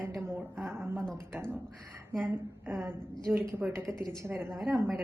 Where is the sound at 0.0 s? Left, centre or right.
Right.